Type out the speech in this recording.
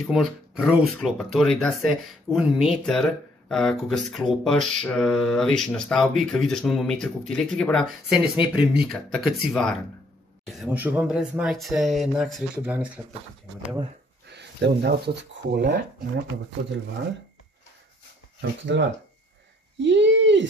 Moraš prav sklopiti, torej da se un meter, ko ga sklopiš, a veš, na stavbi, ko vidiš na unemu metru, koliko ti elektrike porabi, se ne sme premikati, takrat si varen. Zdaj bom šel ven brez majice, enak sred Ljubljane sklep proti temu. Zdaj bom dal to takole, ne, pa bo to delovalo. A bo to delovalo? Jii,